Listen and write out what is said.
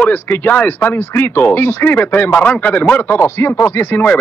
Que ya están inscritos. Inscríbete en Barranca del Muerto 219.